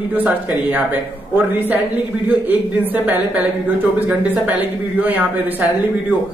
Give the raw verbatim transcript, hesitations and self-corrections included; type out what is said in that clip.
Video search करिए यहाँ पे, और रिसेंटली की वीडियो एक दिन से पहले पहले वीडियो, चौबीस घंटे से पहले की वीडियो यहाँ पे रिसेंटली वीडियो।